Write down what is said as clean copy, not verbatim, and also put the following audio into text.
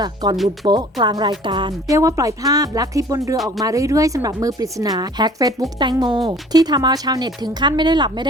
ก่อนหลุดโป๊ะกลางรายการ เรียกว่าปล่อยภาพและคลิปบนเรือออกมาเรื่อยๆสำหรับมือปริศนาแฮ็กเฟซบุ๊กแตงโม ที่ทำเอาชาวเน็ตถึงขั้นไม่ได้หลับไม่ได้